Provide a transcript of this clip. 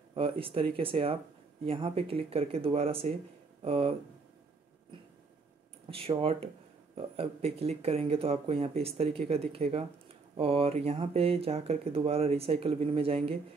इस तरीके से आप यहाँ पे क्लिक करके दोबारा से शॉर्ट पे क्लिक करेंगे तो आपको यहाँ पे इस तरीके का दिखेगा। और यहाँ पे जा कर के दोबारा रिसाइकल बिन में जाएंगे।